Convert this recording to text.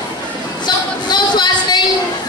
Sɔpɔt nɔto as dɛn.